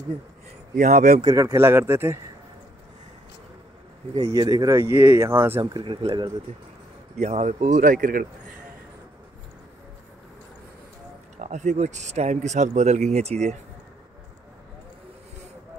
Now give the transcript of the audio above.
यहाँ पे हम क्रिकेट खेला करते थे, ठीक है। ये देख रहे हो, ये यहाँ से हम क्रिकेट खेला करते थे, यहाँ पे पूरा ही क्रिकेट। काफ़ी कुछ टाइम के साथ बदल गई हैं चीज़ें।